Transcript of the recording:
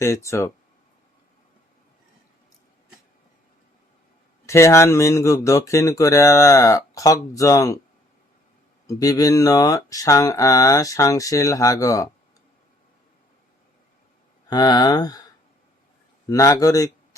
대척। ঠেহান মিনগুক দক্ষিণ কোরিয়ার খকজং বিভিন্ন সাংসিল হাগ। হ্যাঁ, নাগরিক।